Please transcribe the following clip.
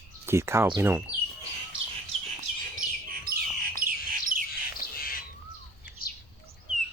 ขีดข้าวพี่น้อง